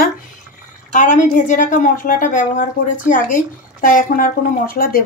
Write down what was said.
আর আমি ভেজে রাখা মশলাটা ব্যবহার করেছি আগেই, তাই এখন আর কোনো মশলা দেব।